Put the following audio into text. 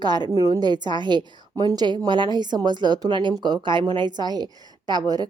Car मिळवून द्यायचा आहे. म्हणजे मला नाही समजलं तुला नेमकं काय म्हणायचं आहे. त्यावर.